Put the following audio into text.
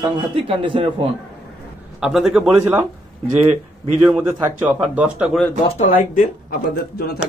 সাংঘাতিক কন্ডিশনের ফোন। আপনাদেরকে বলেছিলাম যে ভিডিওর মধ্যে থাকছে অফার, 10টা করে 10টা লাইক দেন, আপনাদের জন্য থাকবে।